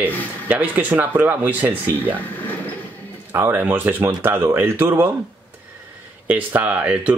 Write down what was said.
Ya veis que es una prueba muy sencilla. Ahora hemos desmontado el turbo. El turbo.